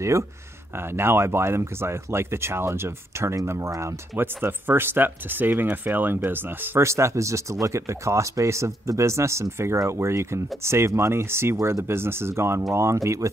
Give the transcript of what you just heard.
Do. Now I buy them because I like the challenge of turning them around. What's the first step to saving a failing business? First step is just to look at the cost base of the business and figure out where you can save money, see where the business has gone wrong, meet with